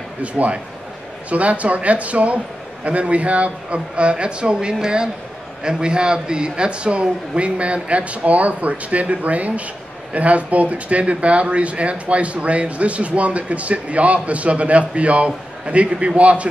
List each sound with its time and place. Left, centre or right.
0.2 s a man's voice: right